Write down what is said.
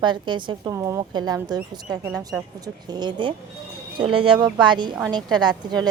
পার্কে এসে একটু মোমো খেলাম, দই ফুচকা খেলাম, সব কিছু খেয়ে দিয়ে চলে যাব বাড়ি। অনেকটা রাত্রি হলে।